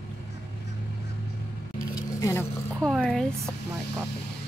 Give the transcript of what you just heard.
And of course, more coffee.